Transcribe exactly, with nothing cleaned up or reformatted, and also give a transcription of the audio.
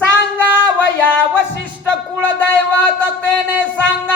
सांगावया वशिष्ठ कुळ दैवत तेने सांगा.